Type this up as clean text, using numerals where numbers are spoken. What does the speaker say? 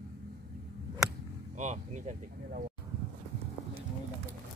Oh, ini cantik. Ini lawa.